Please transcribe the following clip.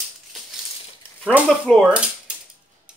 From the floor.